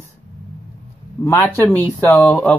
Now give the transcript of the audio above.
Matcha miso, of